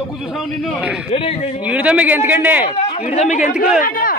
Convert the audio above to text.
వీడితో మీకు ఎందుకండి? వీడితో మీకు ఎందుకు?